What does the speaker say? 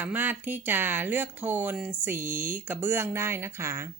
ามารถที่จะเลือกโทนสีกระเบื้องได้นะคะ